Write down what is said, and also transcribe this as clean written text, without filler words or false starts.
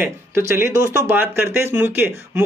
तो चलिए दोस्तों बात करते हैं इस मूवी के।